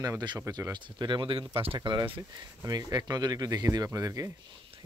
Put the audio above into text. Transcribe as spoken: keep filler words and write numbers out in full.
আমাদের শপে চলে আসছে। তো এটার মধ্যে কিন্তু পাঁচটা কালার আছে, আমি এক নজর একটু দেখিয়ে দিব আপনাদেরকে।